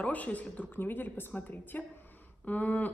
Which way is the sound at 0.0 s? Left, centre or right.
Left.